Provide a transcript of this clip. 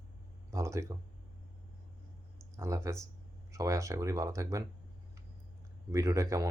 ভালো থেকো, আল্লাহ হাফেজ। সবাই আশা করি ভালো থাকবেন। ভিডিওটা কেমন?